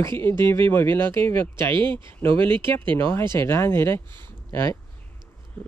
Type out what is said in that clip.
Thì bởi vì là cái việc cháy đối với ly kép thì nó hay xảy ra như thế đây. Đấy.